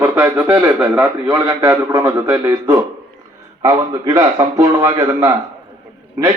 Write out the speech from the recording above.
ಬರ್ತಾ ಇದ್ದ, ಜೊತೆಯಲ್ಲೇ ಇರ್ತಾ ಇದ್ರು. ರಾತ್ರಿ 7 ಗಂಟೆ ಆದ್ರೂ ಕೂಡ ಜೊತೆಯಲ್ಲೇ ಇದ್ದು ಆ ಒಂದು ಗಿಡ ಸಂಪೂರ್ಣವಾಗಿ ಅದನ್ನ.